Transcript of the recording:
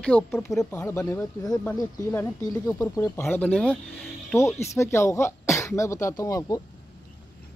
के ऊपर पूरे पहाड़ बने हुए हैं। जैसे मान लीजिए टीला है ना, टीले के ऊपर पूरे पहाड़ बने हुए हैं। तो इसमें क्या होगा मैं बताता हूँ आपको।